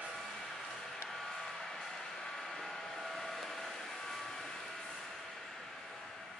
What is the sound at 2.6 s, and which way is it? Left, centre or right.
Vehicle, centre.